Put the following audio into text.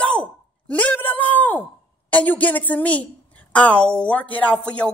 Go. Leave it alone. And you give it to me. I'll work it out for your